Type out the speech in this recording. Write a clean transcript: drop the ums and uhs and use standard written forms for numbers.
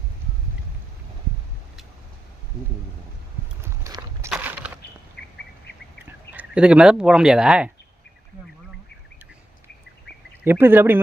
இதுக்கு மிதப்பு போட முடியாதா? எப்படி இதில் எப்படி?